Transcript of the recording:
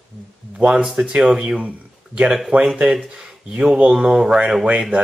Once the two of you get acquainted, you will know right away that